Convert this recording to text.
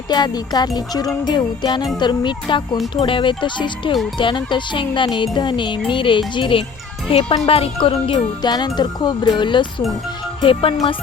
त्याआधी कारली चिरून घेऊ. त्यानंतर मीठ टाकून थोड्या वेळ तशीच ठेवू. त्यानंतर शेंगदाणे, धने, मिरे, जिरे हे पण बारीक करून घेऊ. त्यानंतर खोबरं, लसूण हे पण मस्त.